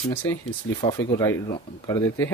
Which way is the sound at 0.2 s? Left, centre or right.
Centre.